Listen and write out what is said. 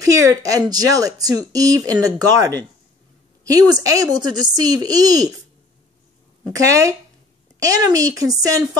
Appeared angelic to Eve in the garden. He was able to deceive Eve. Okay? Enemy can send